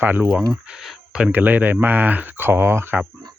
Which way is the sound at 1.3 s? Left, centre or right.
Right.